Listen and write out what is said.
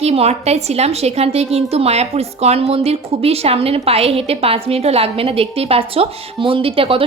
মঠটায় ছিলাম সেখান থেকে কিন্তু মায়াপুর ইস্কন মন্দির খুবই সামনে, পায়ে হেঁটে 5 মিনিটও লাগবে না। দেখতেই পাচ্ছ মন্দিরটা কত।